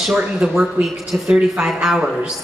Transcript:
Shortened the work week to 35 hours.